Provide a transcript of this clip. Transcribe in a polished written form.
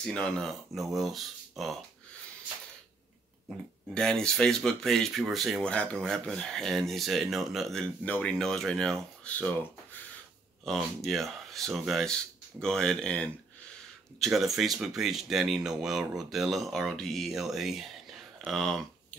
Seen on Noel's, Danny's Facebook page, people are saying what happened, what happened, and he said no, nobody knows right now. So, yeah. So guys, go ahead and check out the Facebook page, Danny Noel Rodela, Rodela.